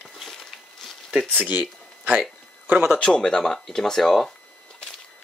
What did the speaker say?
で、次。はい。これまた超目玉。いきますよ。